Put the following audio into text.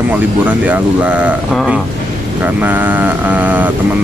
Mau liburan di Alula, tapi karena teman.